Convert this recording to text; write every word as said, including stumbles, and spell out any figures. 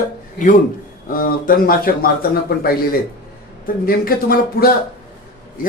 घेऊन अं, तणनाशक मारताना पण पाहिलेले आहेत. तर नेमकं तुम्हाला पुढं.